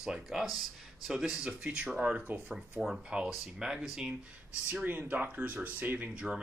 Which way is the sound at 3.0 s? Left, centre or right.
Centre.